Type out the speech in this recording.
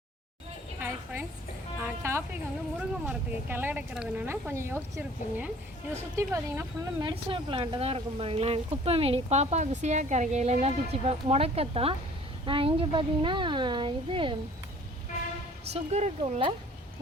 Hi friends, topic வந்து முருங்கை மரத்துக்கு கிளை எடுக்கிறதுனா கொஞ்சம் யோசிச்சிருப்பீங்க. இதை சுற்றி பார்த்தீங்கன்னா ஃபுல்லாக மெடிசனல் பிளான்ட்டு தான் இருக்கும் பாருங்களேன். குப்பைமேனி பாப்பா குசியாக கரைக்கையிலேருந்து தான் பிச்சுப்பேன். முடக்கத்தான். இங்கே பார்த்தீங்கன்னா இது சுகருக்கு உள்ள.